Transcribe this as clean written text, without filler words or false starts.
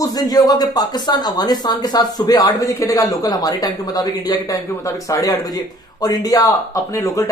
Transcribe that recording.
उस दिन ये होगा कि पाकिस्तान अफगानिस्तान के साथ सुबह 8 बजे खेलेगा, लोकल हमारे टाइम के मुताबिक, इंडिया के टाइम के मुताबिक 8:30 बजे, और इंडिया अपने लोकल।